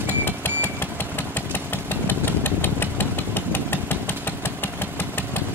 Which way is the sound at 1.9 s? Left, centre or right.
Left.